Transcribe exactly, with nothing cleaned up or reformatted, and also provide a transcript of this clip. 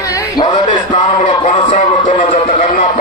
మొదటి స్థానంలో కొనసాగుతున్న జత కన్నా.